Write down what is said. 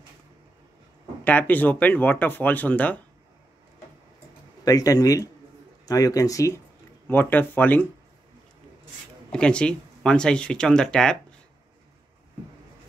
Tap is opened, water falls on the Pelton wheel. Now you can see water falling. You can see once I switch on the tap,